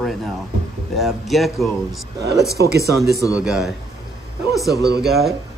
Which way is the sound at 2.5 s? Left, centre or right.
Right.